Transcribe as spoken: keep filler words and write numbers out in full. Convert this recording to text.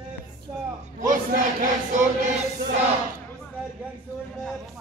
Kusna.